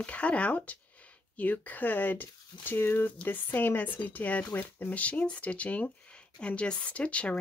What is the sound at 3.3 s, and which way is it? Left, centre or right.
Speech, left.